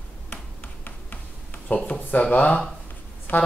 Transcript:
접속사가.